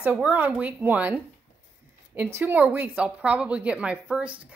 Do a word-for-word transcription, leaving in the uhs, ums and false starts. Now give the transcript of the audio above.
So we're on week one. In two more weeks, I'll probably get my first